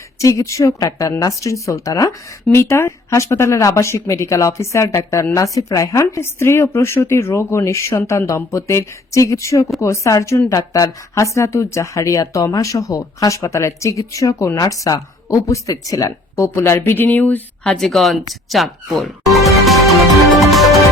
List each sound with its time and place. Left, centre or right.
0.2 s speech: left
10.5 s speech: left
17.6 s speech: centre
19.0 s music: centre